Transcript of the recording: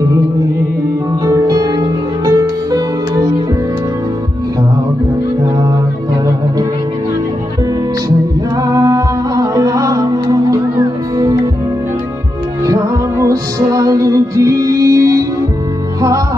Kau tak percaya, kamu selalu di.